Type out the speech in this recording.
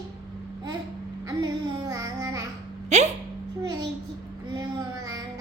ഏ?